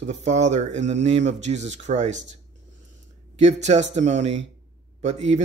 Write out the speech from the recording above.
To the Father in the name of Jesus Christ. Give testimony, but even